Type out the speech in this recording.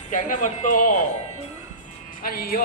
讲那么多，那你以后。